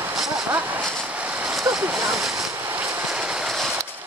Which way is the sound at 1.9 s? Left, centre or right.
Centre.